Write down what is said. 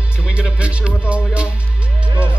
Can we get a picture with all of y'all? Little